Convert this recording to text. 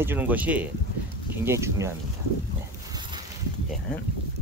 해주는 것이 굉장히 중요합니다. 네. 예.